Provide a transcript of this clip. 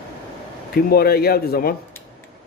Pin bu araya geldiği zaman.